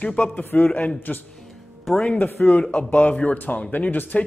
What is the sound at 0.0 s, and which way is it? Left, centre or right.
Speech, left.